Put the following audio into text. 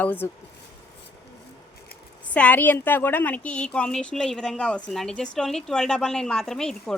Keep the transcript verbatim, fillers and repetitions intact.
Blouse. Sari అంతా కూడా మనకి ఈ కాంబినేషన్లో ఈ విధంగా వస్తుందండి. Just only twelve double nine మాత్రమే ఇది కూడా.